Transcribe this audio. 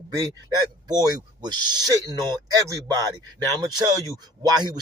B. That boy was shitting on everybody. Now, I'm going to tell you why he was